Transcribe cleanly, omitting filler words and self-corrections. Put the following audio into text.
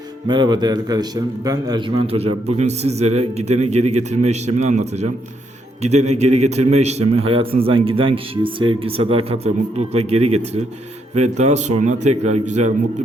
Merhaba değerli kardeşlerim, ben Ercüment Hoca. Bugün sizlere gideni geri getirme işlemini anlatacağım. Gideni geri getirme işlemi hayatınızdan giden kişiyi sevgi, sadakat ve mutlulukla geri getirir ve daha sonra tekrar güzel, mutlu